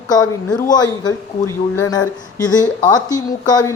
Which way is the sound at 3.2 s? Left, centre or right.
Centre.